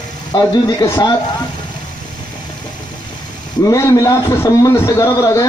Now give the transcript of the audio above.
अर्जुन जी के साथ मेल मिलाप से संबंध से गर्व रह गए।